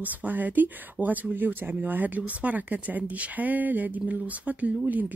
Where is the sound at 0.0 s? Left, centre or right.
Right.